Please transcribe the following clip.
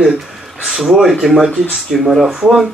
Свой тематический марафон.